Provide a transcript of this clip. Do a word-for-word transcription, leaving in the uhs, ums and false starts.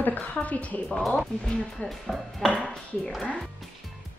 The coffee table, I'm gonna put that here.